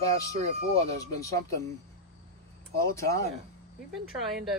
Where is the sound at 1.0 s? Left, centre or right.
Centre.